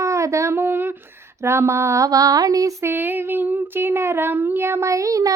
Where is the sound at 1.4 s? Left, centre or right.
Right.